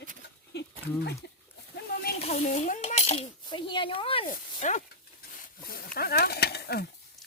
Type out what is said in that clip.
มันบ่แม่นเขาหนึ่งมันมาสิไปเฮียย้อนเอ้า เอาเอา